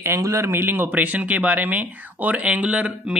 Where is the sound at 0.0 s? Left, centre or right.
Right.